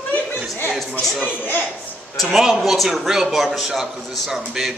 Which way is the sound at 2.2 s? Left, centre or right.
Centre.